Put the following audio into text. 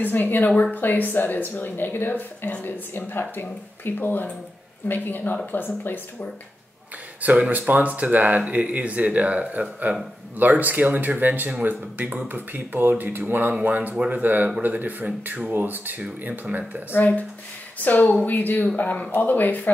In a workplace that is really negative and is impacting people and making it not a pleasant place to work. So in response to that, is it a large-scale intervention with a big group of people? Do you do one-on-ones? What are the different tools to implement this? Right. So we do all the way from